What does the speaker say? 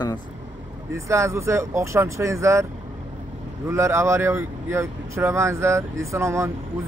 Eslaringiz bo'lsa, oqshom chiqingizlar. Yo'llar avariyaga uchramangizlar. Eson omon o'z.